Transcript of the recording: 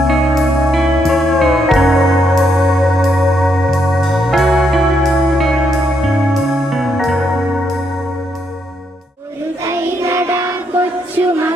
ഒരു തൈ നടാം കൊച്ചു.